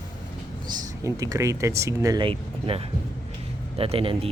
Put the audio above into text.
Integrated signal light na. Dati nandito.